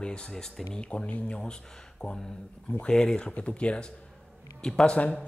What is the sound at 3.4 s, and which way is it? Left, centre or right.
Speech, left.